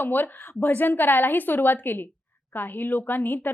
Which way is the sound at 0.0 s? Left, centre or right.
Left.